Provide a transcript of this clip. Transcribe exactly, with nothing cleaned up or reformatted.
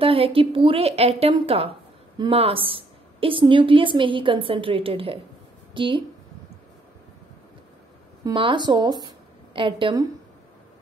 है कि पूरे एटम का मास इस न्यूक्लियस में ही कंसंट्रेटेड है, कि mass of atom.